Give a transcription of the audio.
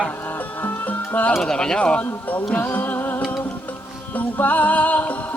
Tama sabi niya, oh.